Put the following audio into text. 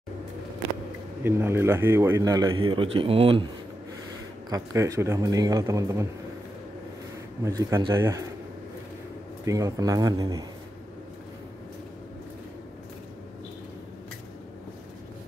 Innalillahi wa inna ilaihi raji'un. Kakek sudah meninggal teman-teman. Majikan saya tinggal kenangan ini.